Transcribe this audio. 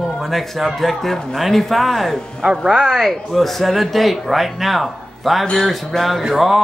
My next objective, 95. All right. We'll set a date right now. 5 years from now, you're all.